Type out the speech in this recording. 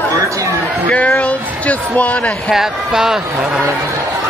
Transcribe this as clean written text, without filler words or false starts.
Girls just wanna have fun.